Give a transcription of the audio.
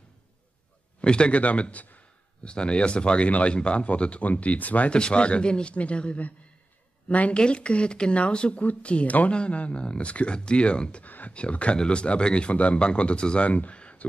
Ich denke, damit ist deine erste Frage hinreichend beantwortet. Und die zweite Frage... Sprechen wir nicht mehr darüber. Mein Geld gehört genauso gut dir. Oh nein, nein, nein, es gehört dir und ich habe keine Lust, abhängig von deinem Bankkonto zu sein.